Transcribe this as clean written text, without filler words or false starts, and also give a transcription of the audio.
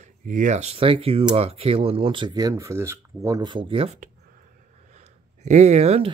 Yes, thank you, Kaylin, once again for this wonderful gift. And